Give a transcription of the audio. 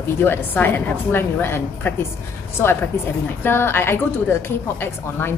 Video at the side and have full-length mirror and practice. So I practice every night. Now I go to the K-pop X online.